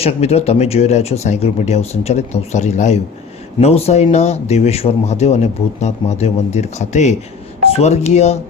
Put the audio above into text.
દર્શક મિત્રો, તમે જોઈ રહ્યા છો સાંઈ group media house સંચાલિત નવસારી લાઈવ. નવસારીના દેવેશ્વર મહાદેવ અને ભૂતનાથ મહાદેવ મંદિર ખાતે સ્વર્ગીય